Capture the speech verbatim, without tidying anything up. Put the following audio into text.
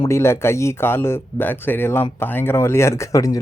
முடியல. கை call back side எல்லாம் பயங்கர வலியாக இருக்குது அப்படின்னு சொல்லி.